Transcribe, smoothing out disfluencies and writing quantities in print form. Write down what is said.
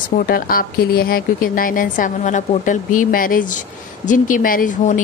Portal आपके लिए है, क्योंकि 997 वाला पोर्टल भी मैरिज, जिनकी मैरिज होनी।